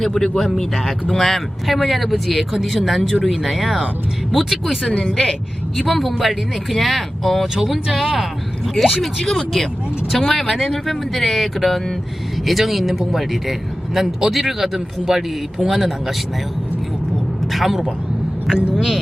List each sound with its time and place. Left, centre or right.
0.0 s speech: centre
3.4 s a man's voice: centre
4.8 s a woman's voice: left
5.7 s speech: centre
7.4 s a man's voice: centre
17.5 s a man's voice: centre
18.5 s speech: right